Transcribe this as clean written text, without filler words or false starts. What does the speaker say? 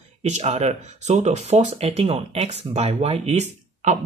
each other. So the force acting on X by Y is upward.